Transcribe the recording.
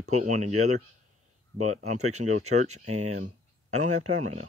Put one together, but I'm fixing to go to church and I don't have time right now.